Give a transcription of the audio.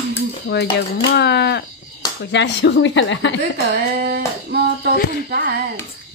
Bây giờ cũng có xa xuống vậy là. Tôi cỡ mà trâu không trái.